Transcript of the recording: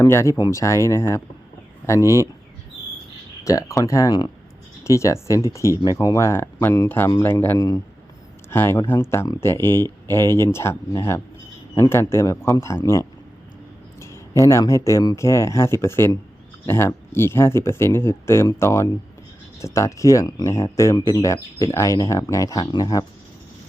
น้ำยาที่ผมใช้นะครับ อันนี้ จะค่อนข้าง ที่จะ sensitive หมายความว่ามันทำแรงดัน high ค่อนข้างต่ำแต่แอร์เย็นฉ่ำนะครับ นั้นการเติมแบบคว่ำถังเนี่ย แนะนำให้เติมแค่ 50%นะครับ อีก 50%ก็คือเติมตอน สตาร์ทเครื่องนะฮะเติมเป็นแบบเป็นไอนะครับหงายถังนะครับ